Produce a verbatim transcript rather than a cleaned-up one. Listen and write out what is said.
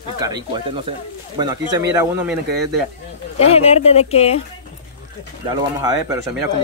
El carrico, este no sé. Bueno, aquí se mira uno, miren que es de... ¿Es verde de qué? Ya lo vamos a ver, pero se mira como...